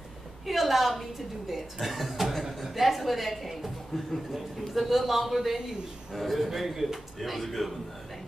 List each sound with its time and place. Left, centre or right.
0.5 s a woman's voice: centre